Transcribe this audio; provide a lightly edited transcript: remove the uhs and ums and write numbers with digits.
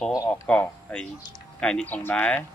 អកហើយថ្ងៃនេះផងដែរ។